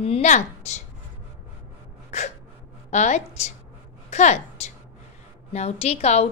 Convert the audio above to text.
Nut. K, ut, cut. Now take out